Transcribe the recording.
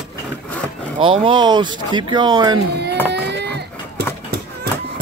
Almost. Keep going.